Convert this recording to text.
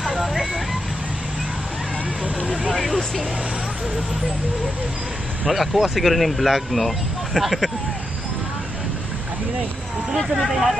Ako siguro ning vlog, no? Susunod sa.